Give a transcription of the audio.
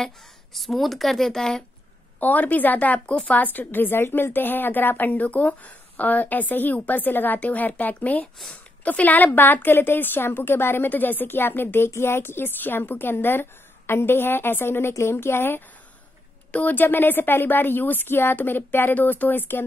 Smooth कर देता है और भी ज़्यादा आपको फास्ट रिजल्ट मिलते हैं अगर आप अंडों को ऐसे ही ऊपर से लगाते हो हेयर पैक में। तो फिलहाल अब बात कर लेते हैं इस शैम्पू के बारे में। तो जैसे कि आपने देख लिया है कि इस शैम्पू के अंदर अंडे हैं, ऐसा इन्होंने क्लेम किया है। तो जब मैंने इसे पहली बार यूज़ किया तो मेरे प्यारे दोस्तों इसके अंदर